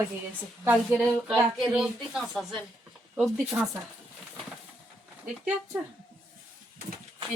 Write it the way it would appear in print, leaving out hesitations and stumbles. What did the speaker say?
পেকে গেছে কালকের রাত্রি অবধি কাঁচা, দেখতে পাচ্ছ?